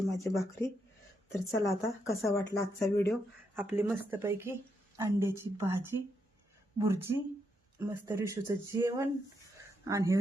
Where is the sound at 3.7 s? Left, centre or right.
Centre.